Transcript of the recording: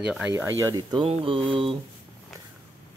Ayo, ayo, ayo, ditunggu.